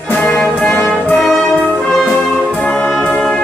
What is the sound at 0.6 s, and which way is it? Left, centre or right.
Music, left.